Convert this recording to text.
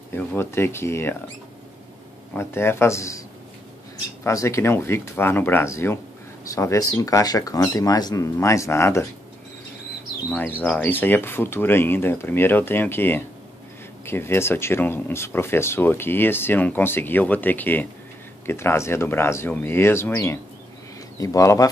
Eu vou ter que até fazer que nem o Victor faz no Brasil. Só ver se encaixa canto e mais nada. Mas ó, isso aí é pro futuro ainda. Primeiro eu tenho que ver se eu tiro uns professor aqui. Se não conseguir, eu vou ter que trazer do Brasil mesmo. E bola pra